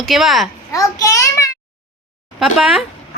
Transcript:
ஓகேவா? ஓகே. பாப்பா.